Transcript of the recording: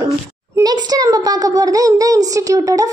Next நம்ம பார்க்க போகிறது இந்த இன்ஸ்டிடியூட்டோட.